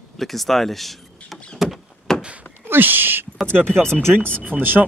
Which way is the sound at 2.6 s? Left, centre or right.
Right.